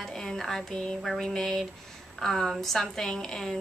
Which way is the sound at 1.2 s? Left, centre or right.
Centre.